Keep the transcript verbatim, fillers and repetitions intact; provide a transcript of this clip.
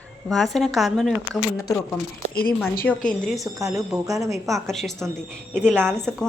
వాసన కర్మ యొక్క ఉన్నత రూపం. ఇది మనిషి యొక్క ఇంద్రియ సుఖాలు, భోగాల వైపు ఆకర్షిస్తుంది. ఇది లాలసకు.